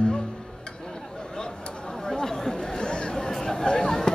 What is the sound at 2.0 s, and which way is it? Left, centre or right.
Chatter, centre.